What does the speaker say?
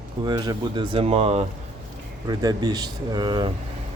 Коли вже буде зима, пройде більш.